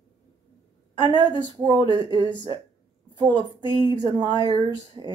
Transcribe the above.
I know this world is full of thieves and liars.